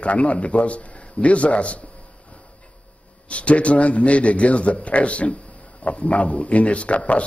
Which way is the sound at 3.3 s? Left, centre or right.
Left.